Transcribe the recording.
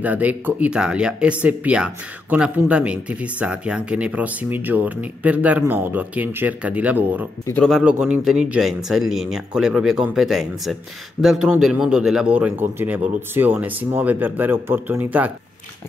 Da Adecco Italia SPA, con appuntamenti fissati anche nei prossimi giorni per dar modo a chi è in cerca di lavoro di trovarlo con intelligenza e in linea con le proprie competenze. D'altronde il mondo del lavoro è in continua evoluzione, si muove per dare opportunità a